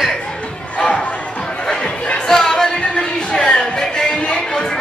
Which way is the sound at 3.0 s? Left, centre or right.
Left.